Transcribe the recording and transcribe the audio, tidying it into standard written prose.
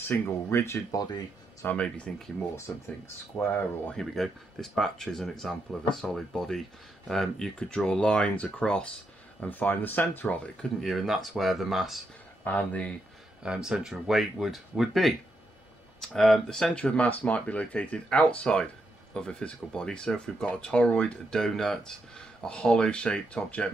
Single rigid body, so I may be thinking more something square, or here we go, this battery is an example of a solid body. You could draw lines across and find the centre of it, couldn't you? And that's where the mass and the centre of weight would be. The centre of mass might be located outside of a physical body, so if we've got a toroid, a donut, a hollow shaped object,